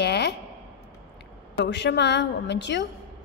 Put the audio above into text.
有什么，我们就。